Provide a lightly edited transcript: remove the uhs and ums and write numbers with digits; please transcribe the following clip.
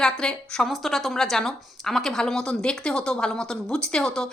রাত্রে সমস্তটা তোমরা জানো, আমাকে ভালো মতন দেখতে হতো, ভালো মতন বুঝতে হতো।